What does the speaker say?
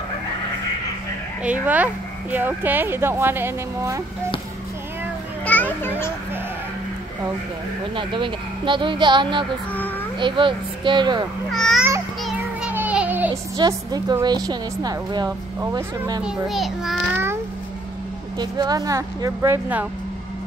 Ava, you okay? You don't want it anymore? Okay, we're not doing that. Not doing that, Anna, because Ava scared her. It's just decoration. It's not real. Always remember. Do it, Mom. Okay, go, Anna. You're brave now.